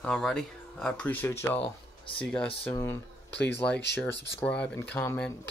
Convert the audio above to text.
Alrighty, I appreciate y'all. See you guys soon. Please like, share, subscribe, and comment.